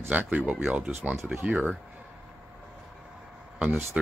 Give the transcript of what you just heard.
Exactly what we all just wanted to hear on this.